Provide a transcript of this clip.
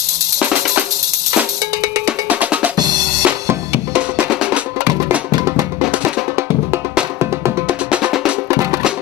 (no speech)